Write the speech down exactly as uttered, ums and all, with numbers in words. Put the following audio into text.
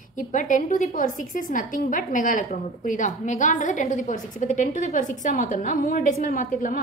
இப்போ ten to the power six is nothing but mega electron volt புரியுதா மெகான்றது ten to the power six இப்போ ten to the power சிக்ஸாக மாற்றணும்னா மூணு decimal மாற்றிக்கலாமா?